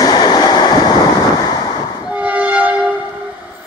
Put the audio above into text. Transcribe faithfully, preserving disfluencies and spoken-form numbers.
(no speech)